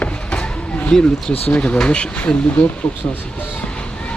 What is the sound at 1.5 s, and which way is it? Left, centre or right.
Speech, left.